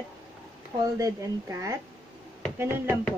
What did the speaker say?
Folded and cut. Ganun lang po.